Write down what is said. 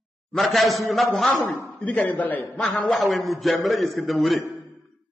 Markaasuu nabigu haa hubi idinkaan idin leeyahay maahan waxa weeye mujaamalo iyo iska daba wareeg.